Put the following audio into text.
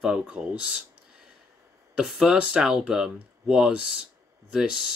Vocals. The first album was this.